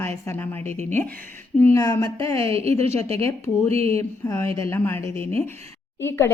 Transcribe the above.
ಪಾಯಸನ ಮಾಡಿದ್ದೀನಿ. ಮತ್ತು ಇದ್ರ ಜೊತೆಗೆ ಪೂರಿ ಇದೆಲ್ಲ ಮಾಡಿದ್ದೀನಿ. ಈ ಕಡೆ.